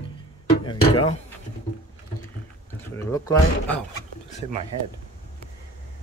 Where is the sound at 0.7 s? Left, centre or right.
Centre.